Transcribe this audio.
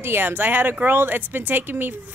DMs. I had a girl that's been taking me